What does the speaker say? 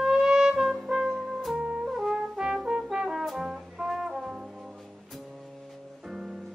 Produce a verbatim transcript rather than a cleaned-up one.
(no speech)